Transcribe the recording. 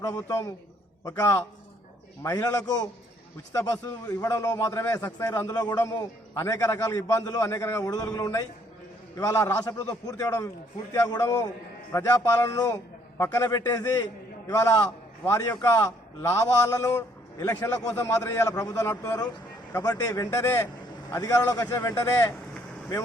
ప్రభుత్వం ఒక మహిళలకు ఉచిత బస్సు ఇవ్వడంలో మాత్రమే సక్సెస్ అయ్యారు. అందులో కూడా అనేక రకాల ఇబ్బందులు, అనేక రకాల ఒడిదుడుకులు ఉన్నాయి. ఇవాళ రాష్ట్ర ప్రభుత్వం పూర్తిగా కూడా ప్రజాపాలనను పక్కన పెట్టేసి ఇవాళ వారి యొక్క లాభాలను ఎలక్షన్ల కోసం మాత్రమే ఇవాళ ప్రభుత్వం నడుపుతున్నారు. కాబట్టి వెంటనే అధికారంలోకి వచ్చిన వెంటనే మేము.